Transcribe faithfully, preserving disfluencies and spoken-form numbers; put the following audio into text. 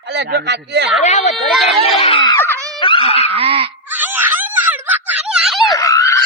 અલે જો કાકી. અરે, વધારે.